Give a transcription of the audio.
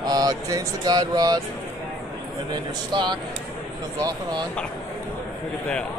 Change the guide rod, and then your stock comes off and on. Look at that.